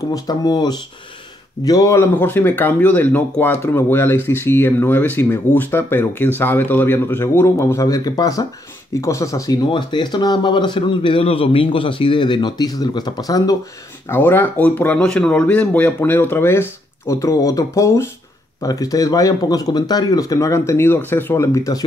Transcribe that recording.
Cómo estamos. Yo a lo mejor si me cambio del Note 4, me voy al HTC M9 si me gusta, pero quién sabe, todavía no estoy seguro. Vamos a ver qué pasa y cosas así, ¿no? Esto nada más van a ser unos videos los domingos así de noticias de lo que está pasando. Ahora, hoy por la noche, no lo olviden, voy a poner otra vez otro post para que ustedes vayan, pongan su comentario. Los que no hayan tenido acceso a la invitación.